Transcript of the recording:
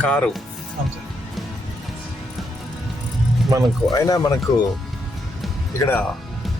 Car. అవును sir. మనకు అయినా మనకు ఇక్కడ.